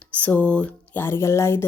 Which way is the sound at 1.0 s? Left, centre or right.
Left.